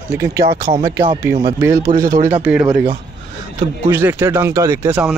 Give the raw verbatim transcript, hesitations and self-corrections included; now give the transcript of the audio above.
लेकिन क्या खाऊं मैं, क्या पीऊँ मैं, भेलपुरी से थोड़ी ना पेट भरेगा। तो कुछ देखते हैं, ढंग का देखते हैं सामने।